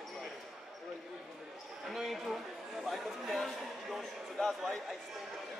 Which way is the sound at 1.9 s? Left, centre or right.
Centre.